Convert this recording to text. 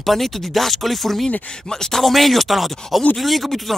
Panetto di Dasco le formine, ma stavo meglio stanotte, ho avuto gli incubi tutta.